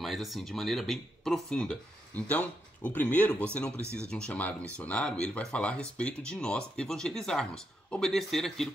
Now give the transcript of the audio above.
Mas assim, de maneira bem profunda. Então, o primeiro, você não precisa de um chamado missionário, ele vai falar a respeito de nós evangelizarmos, obedecer aquilo.